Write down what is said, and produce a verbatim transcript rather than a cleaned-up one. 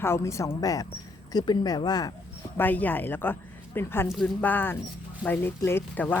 เพรามีสองแบบ คือเป็นแบบว่าใบใหญ่แล้วก็เป็นพันธุ์พื้นบ้านใบเล็กๆ แต่ว่า